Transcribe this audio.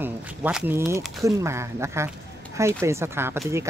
วัดนี้ขึ้นมานะคะ ให้เป็นสถาปัตยกรรม